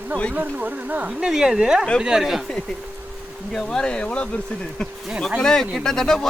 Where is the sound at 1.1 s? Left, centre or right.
Centre.